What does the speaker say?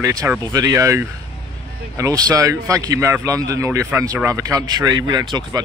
A terrible video. And also, thank you, Mayor of London, and all your friends around the country. We don't talk about